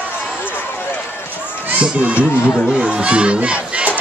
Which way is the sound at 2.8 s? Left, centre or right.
Centre.